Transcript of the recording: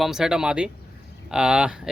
বাম সাইডটা মাদি।